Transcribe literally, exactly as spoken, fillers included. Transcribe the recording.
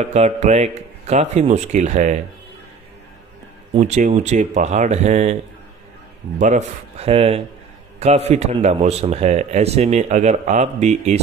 का ट्रैक काफ़ी मुश्किल है, ऊंचे ऊंचे पहाड़ हैं, बर्फ़ है, काफ़ी ठंडा मौसम है। ऐसे में अगर आप भी इस।